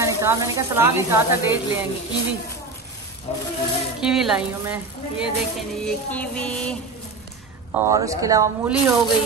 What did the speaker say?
मैंने कहा सलाद ने कहा था डेट ले आएंगे। कीवी लाई हूँ मैं, ये देखें जी ये कीवी, और उसके अलावा मूली हो गई।